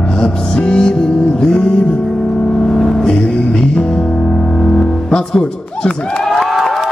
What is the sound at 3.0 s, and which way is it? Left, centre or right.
Music, left.